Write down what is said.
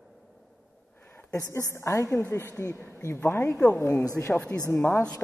Es ist eigentlich die Weigerung, sich auf diesen Maßstab